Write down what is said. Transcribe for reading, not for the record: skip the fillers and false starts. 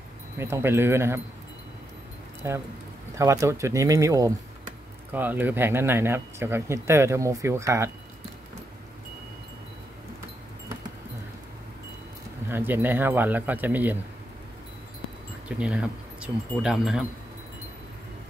ไม่ต้องไปรื้อนะครับ ถ้าวัดจุดนี้ไม่มีโอห์ม ก็รื้อแผงด้านในนะครับ เกี่ยวกับฮีตเตอร์เทอร์โมฟิวส์ขาด ปัญหาเย็นได้ 5 วันแล้วก็จะไม่เย็น จุดนี้นะครับ ชมพูดำนะครับ